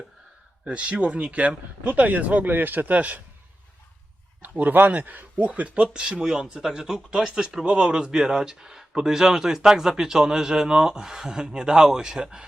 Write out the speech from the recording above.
Z siłownikiem. Tutaj jest w ogóle jeszcze też urwany uchwyt podtrzymujący, także tu ktoś coś próbował rozbierać. Podejrzewam, że to jest tak zapieczone, że no nie dało się.